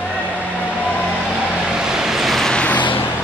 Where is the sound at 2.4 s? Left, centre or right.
Centre.